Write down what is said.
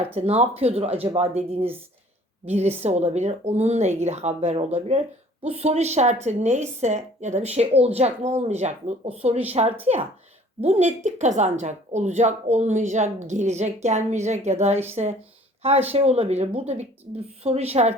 Ne yapıyordur acaba dediğiniz birisi olabilir. Onunla ilgili haber olabilir. Bu soru işareti neyse ya da bir şey olacak mı olmayacak mı? O soru işareti ya. Bu netlik kazanacak. Olacak, olmayacak, gelecek, gelmeyecek ya da işte her şey olabilir. Burada bir soru işareti.